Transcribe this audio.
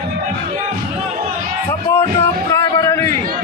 Support of Raebareli.